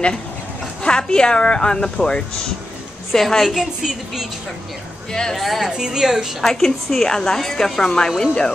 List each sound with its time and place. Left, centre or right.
0.8 s a woman's voice: centre
3.4 s a woman's voice: centre
5.1 s a woman's voice: centre
5.4 s a woman's voice: centre
5.7 s a woman's voice: centre
6.4 s a woman's voice: centre